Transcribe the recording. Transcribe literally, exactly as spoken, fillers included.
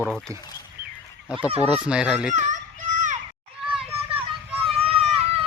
पोरं होती, आता पोरच नाही राहिलीत.